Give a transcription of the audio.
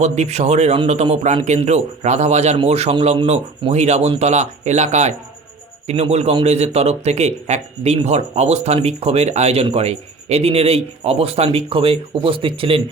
নবদ্বীপ শহরের অন্যতম প্রাণকেন্দ্র রাধাবাজার মোড় সংলগ্ন মহিরাবণতলা এলাকায় তৃণমূল কংগ্রেসের তরফ থেকে এক দিনভর অবস্থান বিক্ষোভের আয়োজন করে। এদিনের এই অবস্থান বিক্ষোভে উপস্থিত ছিলেন।